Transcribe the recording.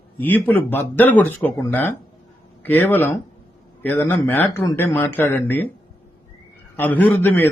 ఈపులు బద్దలు కొట్టుకోకుండా కేవలం ఏదన్నా మ్యాటర్ ఉంటే మాట్లాడండి. అభివృద్ధి మీద.